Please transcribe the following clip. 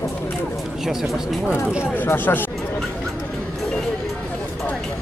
Сейчас я поснимаю.